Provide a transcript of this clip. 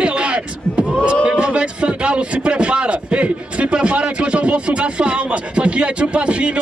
Igual Ivete Sangalo, se prepara, ei, se prepara que hoje eu vou sugar sua alma. Só que é tipo assim, meu.